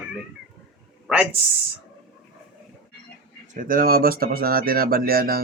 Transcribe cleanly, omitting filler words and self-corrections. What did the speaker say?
Right! So ito na mga boss, tapos na natin na banlian ng